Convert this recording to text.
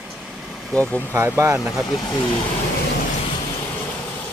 ตัวผมขายบ้านนะครับ FC.